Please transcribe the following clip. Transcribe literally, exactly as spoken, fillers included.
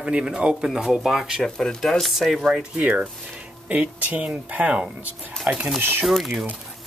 Haven't even opened the whole box yet, but it does say right here, eighteen pounds. I can assure you